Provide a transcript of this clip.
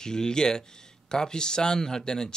길게 값이 싼 할 때는.